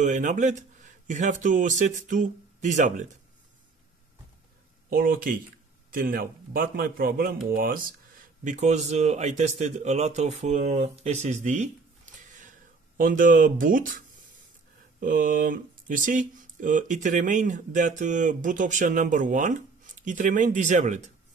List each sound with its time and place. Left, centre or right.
0.0 s speech: right
4.8 s speech: right